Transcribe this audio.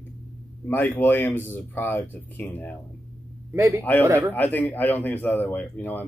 Mike Williams is a product of Keenan Allen. Maybe. Whatever. I don't think it's the other way. You know what I'm